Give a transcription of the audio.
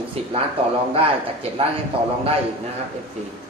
10 ล้านต่อรองได้จาก 7 ล้านยังต่อรองได้อีกนะครับ FC.